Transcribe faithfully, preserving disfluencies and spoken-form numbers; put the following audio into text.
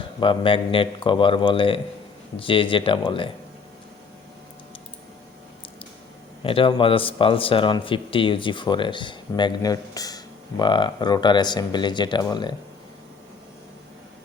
বা magnet cover বলে, যে যেটা বলে। এটাও Bajaj Pulsar one fifty Yuji ফোরের ম্যাগনেট বা রোটার অ্যাসেম্বলি যেটা বলে।